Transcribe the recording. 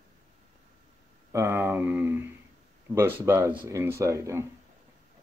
bus bars inside.